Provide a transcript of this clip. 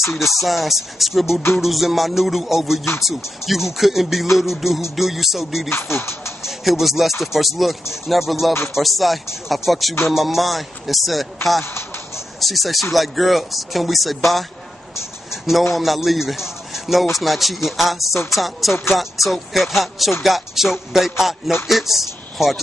See the signs, scribble doodles in my noodle over you two. You who couldn't be little, do who do you so duty fool. It was lust at first look, never love at first sight. I fucked you in my mind and said hi. She said she like girls, can we say bye? No, I'm not leaving. No, it's not cheating. I so tonto, pronto, head honcho, got yo, babe. I know it's hard to.